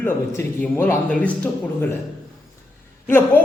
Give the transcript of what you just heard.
வச்சிருக்கீங்க? முதல்ல அந்த லிஸ்ட்டை கொடுங்கல. இல்லை.